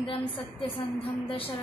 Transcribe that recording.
सत्यसन्धं.